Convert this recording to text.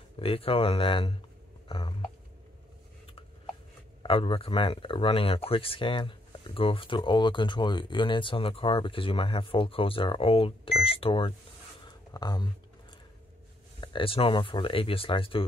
Vehicle, and then I would recommend running a quick scan. Go through all the control units on the car because you might have fault codes that are old, they're stored. It's normal for the ABS lights to